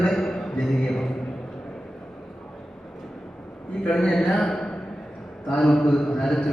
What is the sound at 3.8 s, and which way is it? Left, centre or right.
A man's voice, left.